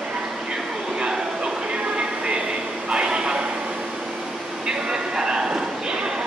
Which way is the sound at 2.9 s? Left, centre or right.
Right.